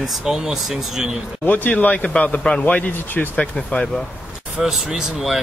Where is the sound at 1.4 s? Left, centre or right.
Left.